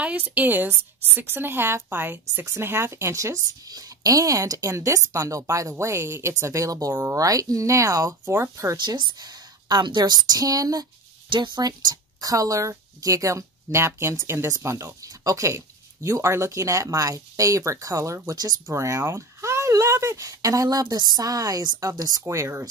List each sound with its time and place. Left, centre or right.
0.0 s speech: centre; by 3.3 s right
3.6 s speech: right
6.9 s speech: right
7.2 s speech: right
8.7 s a woman's voice: right
11.2 s speech: right
18.3 s a woman's voice: right
18.7 s a woman's voice: right
22.2 s speech: right